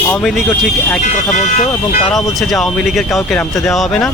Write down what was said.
আওয়ামী লীগও ঠিক একই কথা বলতো এবং তারাও বলছে যে আওয়ামী লীগের কাউকে নামতে দেওয়া হবে না।